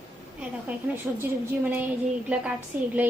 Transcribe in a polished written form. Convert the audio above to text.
এই দেখো এখানে সবজি টবজি মানে এই যে এগুলো কাটছি, এগুলো।